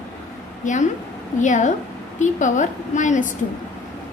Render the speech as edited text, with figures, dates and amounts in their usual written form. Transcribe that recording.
M L T power minus 2.